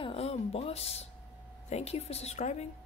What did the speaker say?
Boss, thank you for subscribing.